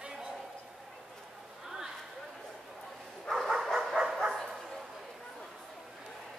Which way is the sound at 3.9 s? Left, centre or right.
Centre.